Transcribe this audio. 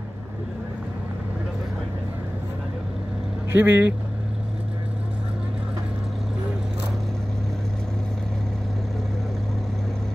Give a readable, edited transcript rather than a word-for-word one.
Shivi.